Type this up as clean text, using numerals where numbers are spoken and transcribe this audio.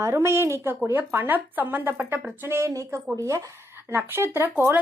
வறுமையை நீக்கக்கூடிய, பண சம்பந்தப்பட்ட பிரச்சனையை நீக்கக்கூடிய நட்சத்திர கோல.